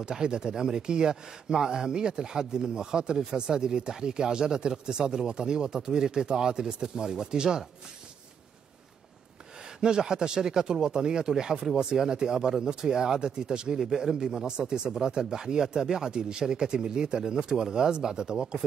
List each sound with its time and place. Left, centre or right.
0.1 s speech: centre
9.8 s speech: centre
13.7 s speech: centre